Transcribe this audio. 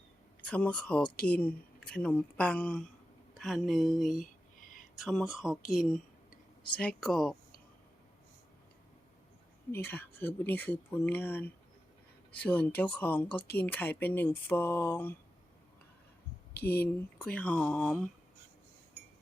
เขามาขอกินขนมปังทาเนย เขามาขอกินไส้กรอก นี่ค่ะ นี่คือผลงาน ส่วนเจ้าของก็กินไข่เป็นหนึ่งฟอง กินกล้วยหอม